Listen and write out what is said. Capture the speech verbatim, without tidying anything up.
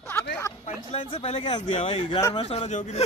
अबे पंचलाइन से पहले क्या हंस दिया भाई? ग्रैंड मास्टर वाला जोक ही नहीं।